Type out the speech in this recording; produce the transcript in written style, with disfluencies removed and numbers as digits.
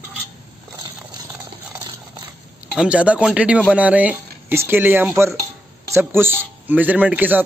हम ज़्यादा क्वांटिटी में बना रहे हैं, इसके लिए हम पर सब कुछ मेजरमेंट के साथ।